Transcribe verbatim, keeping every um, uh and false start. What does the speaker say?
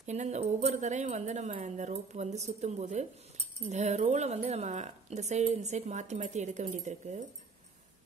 ஏன்னா இந்த ஒவ்வொரு தடவையும் வந்து நம்ம இந்த ரோப் வந்து சுற்றும் போது இந்த ரோலை வந்து நம்ம இந்த சைடு இந்த சைடு மாற்றி மாற்றி எடுக்க வேண்டியது இருக்குது.